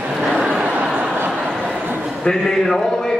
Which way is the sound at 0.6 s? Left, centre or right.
Right.